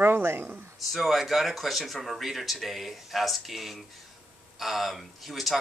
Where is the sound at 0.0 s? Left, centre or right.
Right.